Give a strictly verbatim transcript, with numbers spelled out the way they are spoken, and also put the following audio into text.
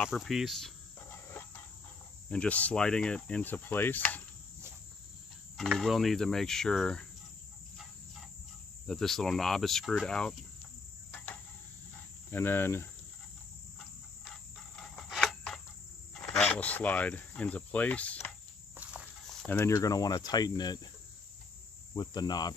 Copper piece and just sliding it into place. And you will need to make sure that this little knob is screwed out, and then that will slide into place, and then you're gonna wanna tighten it with the knob.